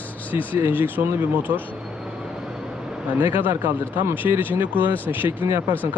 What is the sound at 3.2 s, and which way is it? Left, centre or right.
Speech, right.